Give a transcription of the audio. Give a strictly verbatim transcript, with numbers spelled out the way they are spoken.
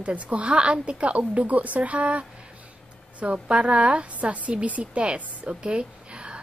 Kuhaan tika og dugo, sir, ha. So para sa C B C test, okay?